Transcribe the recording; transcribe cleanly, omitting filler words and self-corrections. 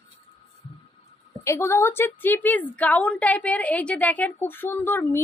এগুলো হচ্ছে three piece gown টাইপের। এই যে দেখেন খুব সুন্দর।